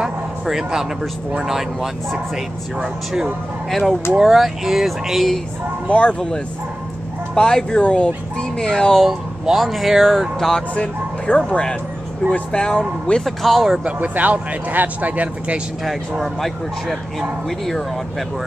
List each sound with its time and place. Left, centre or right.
0.0 s a sound: centre
1.4 s speech: centre
4.2 s speech: centre
5.9 s speech: left
9.0 s speech: centre
10.7 s speech: left
13.2 s speech: centre
14.0 s speech: right
15.8 s speech: centre